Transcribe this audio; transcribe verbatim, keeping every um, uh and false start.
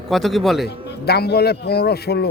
কত কি বলে? দাম বলে পনেরো ষোলো।